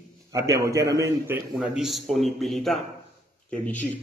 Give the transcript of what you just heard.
Abbiamo chiaramente una disponibilità che è di circa